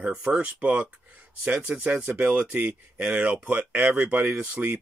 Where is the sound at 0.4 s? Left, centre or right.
Right.